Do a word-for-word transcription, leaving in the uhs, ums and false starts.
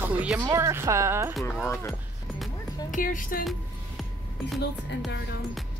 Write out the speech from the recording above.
Goedemorgen. Goedemorgen. Goedemorgen. Kirsten, Lieselot en Dardan.